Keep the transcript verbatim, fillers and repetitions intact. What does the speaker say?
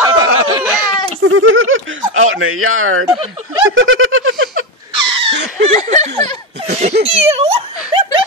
Yes. Out in the yard. Ew.